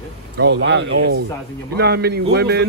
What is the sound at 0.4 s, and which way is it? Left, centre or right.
Speech, right.